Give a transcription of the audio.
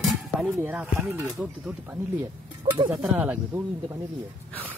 পানি লিয়ে রাখ, পানি লিয়ে দৌড়তে দৌড়তে পানি লিয়ে যাত্রা লাগবে, দৌড় পানি লিয়ে।